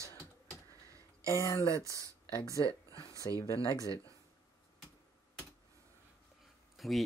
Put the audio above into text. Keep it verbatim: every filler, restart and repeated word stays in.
And let's exit, save and exit. We